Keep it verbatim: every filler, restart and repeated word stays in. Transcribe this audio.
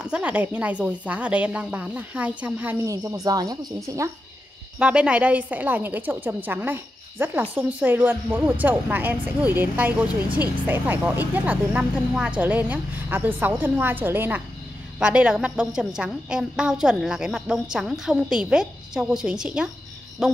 Rất là đẹp như này rồi, giá ở đây em đang bán là hai trăm hai mươi nghìn cho một giò nhé cô chú anh chị nhé. Và bên này đây sẽ là những cái chậu trầm trắng này, rất là sum xuê luôn. Mỗi một chậu mà em sẽ gửi đến tay cô chú anh chị sẽ phải có ít nhất là từ năm thân hoa trở lên nhé, à, từ sáu thân hoa trở lên ạ. Và đây là cái mặt bông trầm trắng, em bao chuẩn là cái mặt bông trắng không tì vết cho cô chú anh chị nhé. Bông.